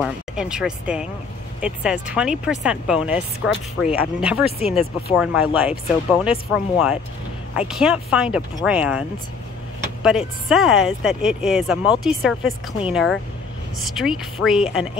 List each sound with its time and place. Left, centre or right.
0.0 s speech: centre
4.5 s speech: left
5.1 s speech: centre
10.0 s speech: centre